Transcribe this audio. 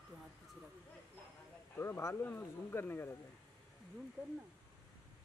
तो हाथ पीछे रख। थोड़ा बाहर लो ना, जूम करने का रहता है। जूम करना।